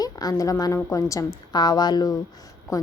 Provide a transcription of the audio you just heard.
అందులో మనం కొంచెం ఆవాలు.